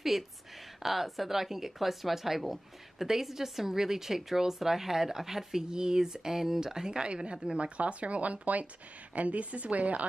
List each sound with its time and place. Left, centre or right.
0.1 s a woman's voice: centre
7.0 s speech: right